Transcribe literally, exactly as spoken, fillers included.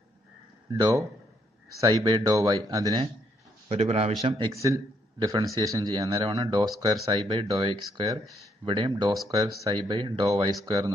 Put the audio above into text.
Dou psi by dou y, അതിനെ ഒരു പ്രാവശ്യം എക്സിൽ ഡിഫറൻസിയേഷൻ ചെയ്യുക. അന്നേരമാണ് dou square psi by dou x square. ഇവിടെയും dou square psi by dou y square.